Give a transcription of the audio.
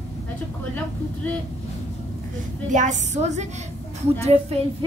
بچه کلا پودر فلفل. دستساز پودر فلفل.